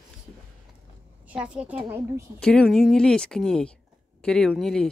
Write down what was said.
Сейчас я тебя найду. Кирилл, не лезь к ней. Кирилл, не лезь.